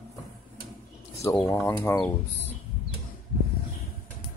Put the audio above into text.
It's a long hose.